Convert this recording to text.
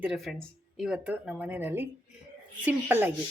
ಇದ್ದೀರಾ ಫ್ರೆಂಡ್ಸ್? ಇವತ್ತು ನಮ್ಮ ಮನೆಯಲ್ಲಿ ಸಿಂಪಲ್ಲಾಗಿ.